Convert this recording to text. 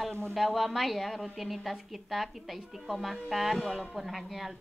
Mudawamah ya, rutinitas kita istiqomahkan walaupun hanya